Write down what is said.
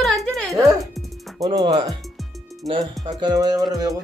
Naan jedhe. Kunoo na akka nama namarra beeku.